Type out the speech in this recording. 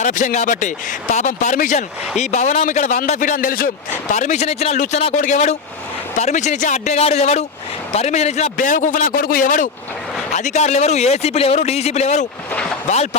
Corruption కాబట్టి పాపం permission, ఈ భవనం ఇక్కడ 100 ఫీట్ అని తెలుసు. పర్మిషన్ ఇచ్చిన లుచ్చనా కొడుకు ఎవడు? పర్మిషన్ ఇచ్చిన అడ్డగాడు ఎవడు? పర్మిషన్ ఇచ్చిన బేవకూఫ్ నా కొడుకు ఎవడు? అధికారులు ఎవరు? ఏసీపీలు ఎవరు? డీసీపీలు ఎవరు? వాళ్ళు.